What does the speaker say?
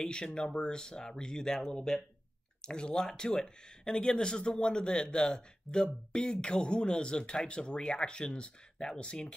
Numbers, review that a little bit. There's a lot to it. And again, this is the one of the big kahunas of types of reactions that we'll see in